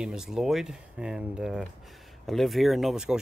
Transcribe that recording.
Name is Lloyd, and I live here in Nova Scotia.